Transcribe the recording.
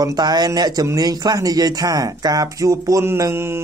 ប៉ុន្តែអ្នកជំនាញខ្លះនិយាយថា ការព្យួរពន្ធនិង